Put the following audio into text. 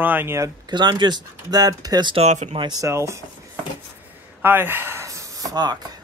Crying yet, because I'm just that pissed off at myself. Fuck.